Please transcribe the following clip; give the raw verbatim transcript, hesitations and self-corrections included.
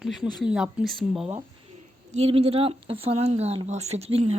Yapmış mısın? Yapmışsın baba. yirmi lira falan galiba fiyatı, bilmiyorum.